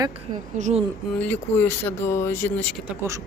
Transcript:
Хожу, лікуюся до жіночки також.